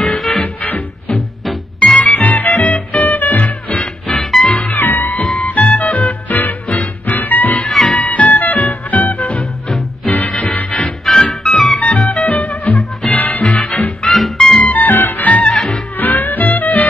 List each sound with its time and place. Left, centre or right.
0.0 s music: centre
0.6 s music: left
1.1 s music: centre
1.8 s music: left
4.1 s music: centre
4.6 s music: left
5.4 s music: left
9.7 s music: centre
11.8 s music: left
12.3 s music: left
14.0 s music: centre
14.6 s music: left
15.5 s music: centre
16.0 s music: left